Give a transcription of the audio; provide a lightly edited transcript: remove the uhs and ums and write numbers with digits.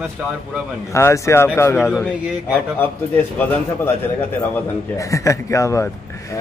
Star पूरा बन गया। आज से आपका आगाज हो गया। अब तुझे इस वजन से पता चलेगा तेरा वजन क्या है। क्या बात।